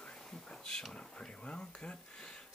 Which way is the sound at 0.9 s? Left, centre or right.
Centre.